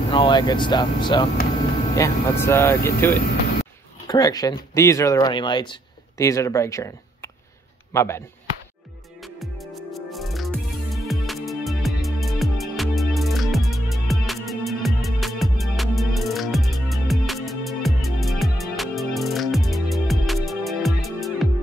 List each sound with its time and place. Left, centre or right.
0.1 s speech: centre
9.2 s music: centre